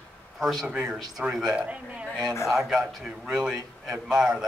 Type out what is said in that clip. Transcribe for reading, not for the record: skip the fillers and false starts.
perseveres through that. Amen. And I got to really admire that.